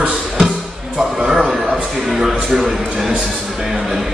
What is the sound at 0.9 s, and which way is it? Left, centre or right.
A man's voice, centre.